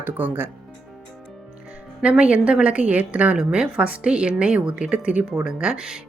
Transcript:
பார்த்துக்கோங்க. நம்ம எந்த விளக்கு ஏற்றினாலுமே ஃபஸ்ட்டு எண்ணெயை ஊற்றிட்டு திரி போடுங்க.